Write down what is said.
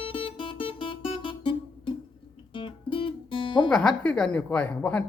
ผมก็หัดคือกัน นิ้วก้อยหั้นบ่ทัน